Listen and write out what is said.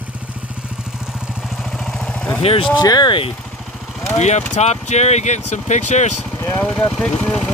And here's Jerry. We up top, Jerry, getting some pictures? Yeah, we got pictures.